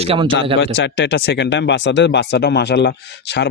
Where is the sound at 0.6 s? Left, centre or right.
Left.